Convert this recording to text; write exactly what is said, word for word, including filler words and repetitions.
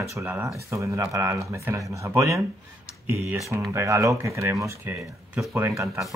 Chulada. Esto vendrá para los mecenas que nos apoyen y es un regalo que creemos que, que os puede encantar.